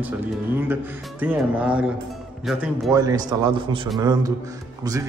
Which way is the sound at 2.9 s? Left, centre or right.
Centre.